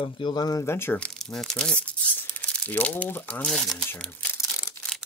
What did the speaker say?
old On an Adventure. That's right. The old On an Adventure.